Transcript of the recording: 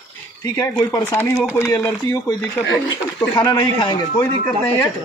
ठीक है, कोई परेशानी हो, कोई एलर्जी हो, कोई दिक्कत हो तो खाना नहीं खाएंगे, कोई दिक्कत नहीं है।